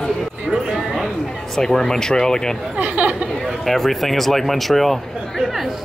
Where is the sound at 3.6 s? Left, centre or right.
Centre.